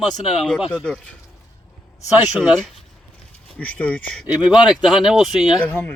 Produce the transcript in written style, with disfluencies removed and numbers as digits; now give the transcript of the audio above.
Olmasına rağmen bak. 4'te 4. Say şunları. 3'te 3. Mübarek daha ne olsun ya. Elhamdülillah.